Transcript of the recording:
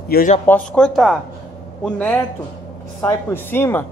E eu já posso cortar. O neto que sai por cima.